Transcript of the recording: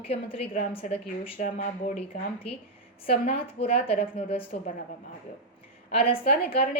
મુખ્યમંત્રી ગ્રામ સડક યોજનામાં બોડી ગામથી સમનાથપુરા તરફનો રસ્તો બનાવવામાં આવ્યો. આ રસ્તાને કારણે